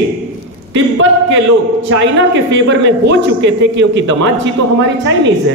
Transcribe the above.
तिब्बत के लोग चाइना के फेवर में हो चुके थे, क्योंकि दामाद जी तो हमारे चाइनीज है।